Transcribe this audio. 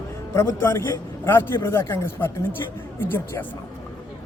ప్రభుత్వానికి రాష్ట్రీయ ప్రజా కాంగ్రెస్ పార్టీ నుంచి విజ్ఞప్తి చేస్తున్నాం.